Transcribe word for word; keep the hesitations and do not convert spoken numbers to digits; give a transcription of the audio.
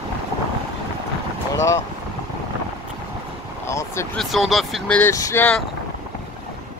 Voilà. Alors, on ne sait plus si on doit filmer les chiens.